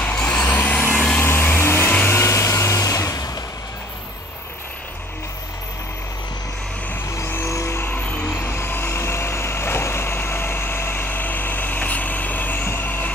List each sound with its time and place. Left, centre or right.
0.0 s vehicle: left
0.6 s vehicle: left
1.2 s vacuum cleaner: left
2.0 s vehicle: left
7.1 s vehicle: left